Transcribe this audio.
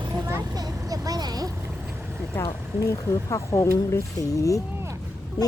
นะเจ้า จะไปไหน นะเจ้า นี่คือพระคงฤๅษี